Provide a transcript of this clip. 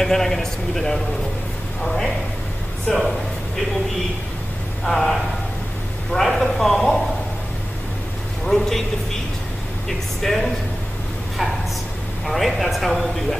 And then I'm going to smooth it out a little bit. All right? So it will be drive the pommel, rotate the feet, extend, pass. All right? That's how we'll do that.